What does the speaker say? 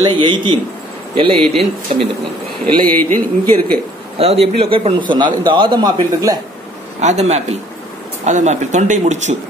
LI 18, LI 18 தம்பி, இந்த LI 18 இங்கே இருக்கு. அதாவது எப்படி லொக்கேட் பண்ணணும்னு சொன்னால், இந்த ஆதம் ஆப்பிள் இருக்குல்ல, ஆதம் ஆப்பிள், ஆதம் ஆப்பிள் தொண்டை முடிச்சு.